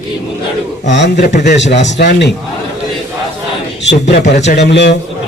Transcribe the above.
ఆంధ్రప్రదేశ్ రాష్ట్రాన్ని శుభ్రపరచడంలో.